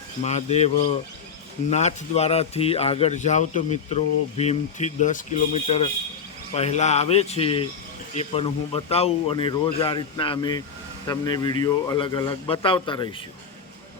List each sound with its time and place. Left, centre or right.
0.2 s speech: left